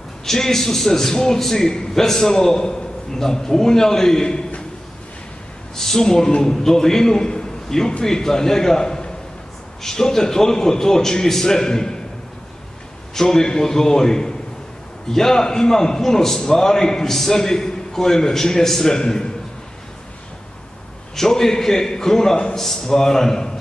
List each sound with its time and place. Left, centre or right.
0.2 s a man's voice: centre
5.8 s a man's voice: centre
13.3 s a man's voice: centre
21.2 s a man's voice: centre